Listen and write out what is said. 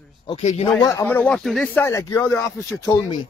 Okay, you know what? I'm gonna walk through this side like your other officer told me.